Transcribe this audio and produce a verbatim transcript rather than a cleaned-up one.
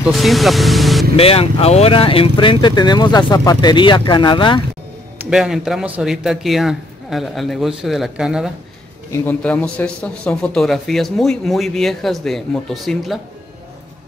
Motozintla. Vean, ahora enfrente tenemos la zapatería Canadá. Vean, entramos ahorita aquí a, a, al negocio de la Canadá. Encontramos esto, son fotografías muy, muy viejas de Motozintla.